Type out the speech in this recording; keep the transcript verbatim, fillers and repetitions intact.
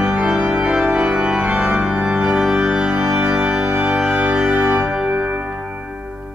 (no speech)